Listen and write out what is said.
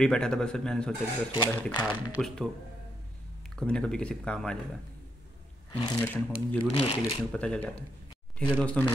बैठा था, बस मैंने सोचा कि बस थोड़ा सा दिखा दूँ कुछ, तो कभी ना कभी किसी काम आ जाएगा। इन्फॉर्मेशन होनी ज़रूरी होती है, किसी को पता चल जाता है। ठीक है दोस्तों।